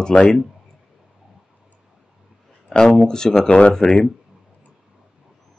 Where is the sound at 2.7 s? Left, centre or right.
Centre.